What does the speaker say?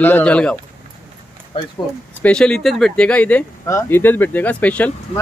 जिल्हा जळगाव. स्पेशल इथेच भेटते का इथे? इथेच भेटते का स्पेशल?